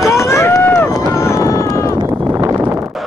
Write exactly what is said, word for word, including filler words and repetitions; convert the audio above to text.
Goalie!